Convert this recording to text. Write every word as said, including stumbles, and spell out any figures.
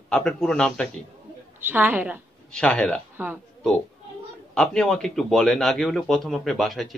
আপনার পুরো নামটা কি? সাহেরা। সাহেরা। হ্যাঁ। তো আপনি আমাকে একটু বলেন, আগে হলো প্রথম আপনি বাসায় ছিলেন।